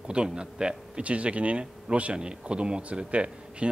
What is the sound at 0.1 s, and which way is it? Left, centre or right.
Speech, right.